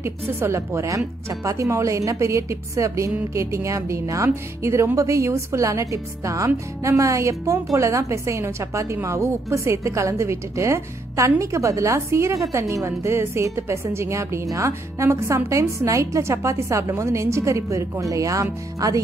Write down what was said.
Tips சொல்ல போகிறேன். சப்பாத்தி மாவில் என்ன பெரிய டிப்ஸ் அப்படின்னு கேட்டிங்க அப்படின்னா இது ரொம்பவே யூஸ்ஃபுல்லான டிப்ஸ் தான். நம்ம எப்பவும் போல தான் பிசையணும். சப்பாத்தி மாவு உப்பு சேர்த்து கலந்து விட்டுட்டு தண்ணிக்கு பதிலாக சீரக தண்ணி வந்து சேர்த்து பிசைஞ்சிங்க அப்படின்னா நமக்கு சம்டைம்ஸ் நைட்டில் சப்பாத்தி சாப்பிடும்போது நெஞ்சு கரிப்பு இருக்கும் இல்லையா, அது